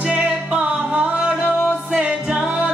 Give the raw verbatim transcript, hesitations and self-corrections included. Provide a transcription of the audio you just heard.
पहाड़ों से।